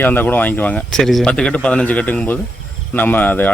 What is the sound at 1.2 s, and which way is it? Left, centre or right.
Speech, centre.